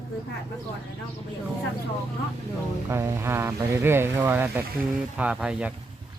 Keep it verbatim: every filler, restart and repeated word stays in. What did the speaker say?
เคยผ่านมาก่อนแล้วเนาะก็บ่อยากมีซ้ำสองเนาะ โดย ก็หาไปเรื่อยๆคือว่าแต่คือถ้าใครอยาก